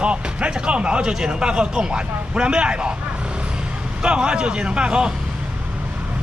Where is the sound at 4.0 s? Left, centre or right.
Centre.